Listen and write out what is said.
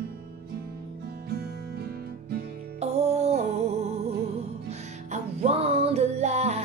Oh, I want the light.